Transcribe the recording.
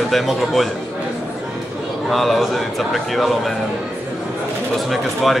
Da je moglo bolje. Mala ozljedica, prekidalo me. To su neke stvari.